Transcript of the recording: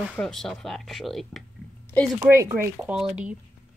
GoPro itself actually is great, great quality.